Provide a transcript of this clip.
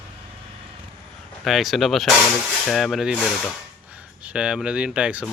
ടാക്സിന്റെ ഒപ്പം ക്ഷേമനിധിയും വരും കേട്ടോ. ക്ഷേമനിധിയും ടാക്സും.